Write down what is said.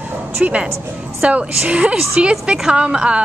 treatment. So she has become